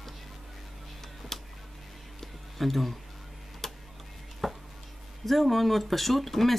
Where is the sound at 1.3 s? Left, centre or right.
Centre.